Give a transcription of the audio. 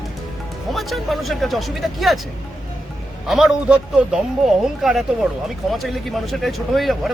ক্ষমা চান মানুষের কাছে, অসুবিধা কি আছে? আমার ঔদ্ধত্য, দম্ভ, অহংকার এত বড়, আমি ক্ষমা চাইলে কি মানুষের কাছে ছোট হয়ে যাবো? আরে।